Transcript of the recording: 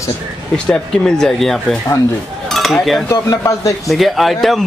इस टाइप की मिल जाएगी यहाँ पे। हाँ जी, ठीक है। तो अपने पास देखिए आइटम।